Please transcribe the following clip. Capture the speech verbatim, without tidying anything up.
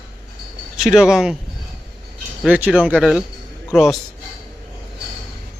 Chittagong red Chittagong cattle cross.